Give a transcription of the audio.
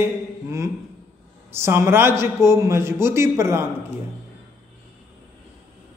साम्राज्य को मजबूती प्रदान किया।